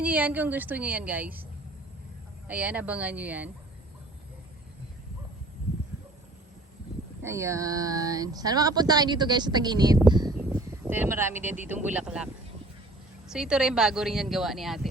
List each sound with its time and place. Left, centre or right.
0.0 s speech: centre
2.5 s speech: centre
7.2 s speech: centre
10.1 s a sound: centre
11.9 s speech: centre